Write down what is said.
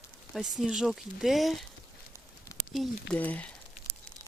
А сніжок йде і йде.